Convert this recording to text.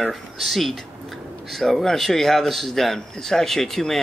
Seat. So we're going to show you how this is done. It's actually a two-man.